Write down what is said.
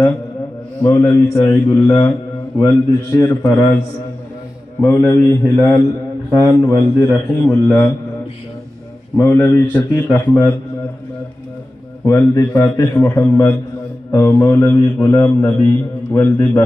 مولوی سعید الله ولد شیر فراز، مولوی هلال خان ولد رحیم الله، مولوی شفیق احمد ولد فاتح محمد او مولوی غلام نبی ولد.